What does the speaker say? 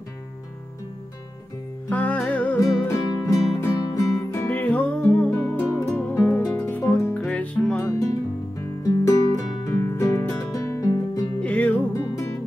I'll be home for Christmas. You.